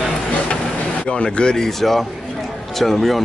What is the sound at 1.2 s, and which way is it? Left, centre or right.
Speech, centre.